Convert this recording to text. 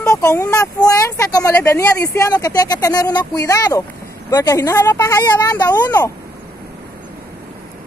Con una fuerza, como les venía diciendo, que tiene que tener uno cuidado, porque si no se lo pasa llevando a uno.